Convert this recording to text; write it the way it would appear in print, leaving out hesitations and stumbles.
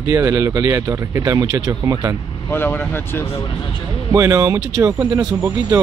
De la localidad de Torres. ¿Qué tal, muchachos? ¿Cómo están? Hola, buenas noches. Hola, buenas noches. Bueno, muchachos, cuéntenos un poquito.